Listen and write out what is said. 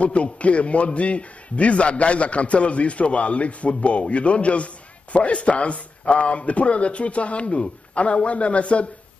Toke, Modi. These are guys that can tell us the history of our league football. You don't just, for instance, they put it on their Twitter handle. And I went there and I said,